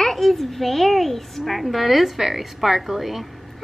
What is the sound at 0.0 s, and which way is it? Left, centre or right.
A child's voice, centre.